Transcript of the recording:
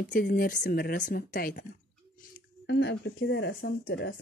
نبتدي نرسم الرسمة بتاعتنا. أنا قبل كده رسمت الرسمة.